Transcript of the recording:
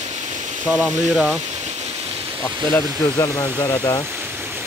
Salamlayıram. Bax, belə bir gözəl mənzərədə.